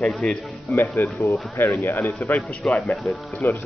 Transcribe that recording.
Method for preparing it, and it's a very prescribed method. It's not just